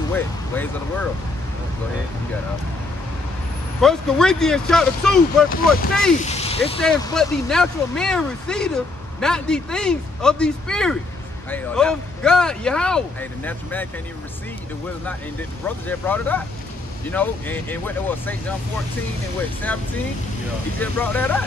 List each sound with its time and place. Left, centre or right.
0.1 s speech: centre
3.8 s speech: centre
5.5 s speech: left
6.8 s speech: centre
15.9 s speech: centre
19.7 s speech: centre